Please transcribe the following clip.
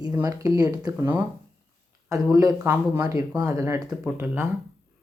இது மாதிரி கிள்ளி எடுத்துக்கணும். அது உள்ளே காம்பு மாதிரி இருக்கும், அதெல்லாம் எடுத்து போட்டுடலாம்.